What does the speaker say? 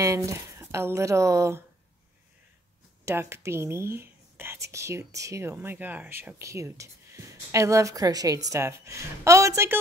And a little duck beanie. That's cute too. Oh my gosh, how cute. I love crocheted stuff. Oh, it's like a